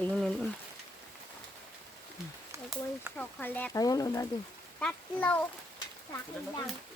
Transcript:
Kainin eh. Nagawang chocolate. Ayan oh, daddy. Tatlo. Sa akin lang.